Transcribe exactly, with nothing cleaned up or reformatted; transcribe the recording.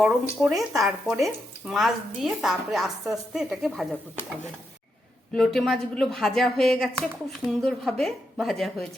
গরম করে তারপরে মাছ দিয়ে তারপরে আস্তে আস্তে এটাকে ভাজা করতে হবে। লোটে মাছগুলো ভাজা হয়ে গেছে, খুব সুন্দরভাবে ভাজা হয়েছে।